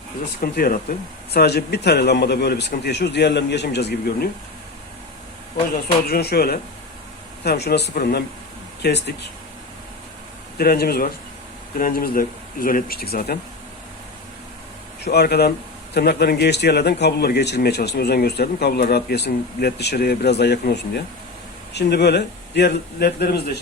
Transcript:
Bize sıkıntı yarattı. Sadece bir tane lambada böyle bir sıkıntı yaşıyoruz. Diğerlerini yaşamayacağız gibi görünüyor. O yüzden soğutucunu şöyle tam şuna sıfırından kestik. Direncimiz var. Direncimizi de izole etmiştik zaten. Şu arkadan tırnakların geçtiği yerlerden kabloları geçirmeye çalıştım. Özen gösterdim. Kablolar rahat geçsin, led dışarıya biraz daha yakın olsun diye. Şimdi böyle diğer ledlerimizi de.